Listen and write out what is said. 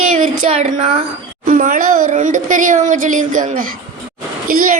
விரிச்சு ஆடுனா மழை வரும்னு பெரியவங்க சொல்லியிருக்காங்க. இல்லை.